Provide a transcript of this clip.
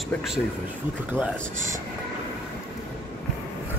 Specsavers for the glasses.